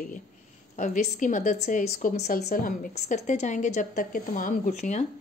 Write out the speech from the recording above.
और विस्क की मदद से इसको मुसलसल हम मिक्स करते जाएंगे जब तक कि तमाम गुठलियाँ।